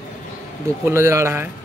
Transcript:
दो पोल नजर आ रहा है।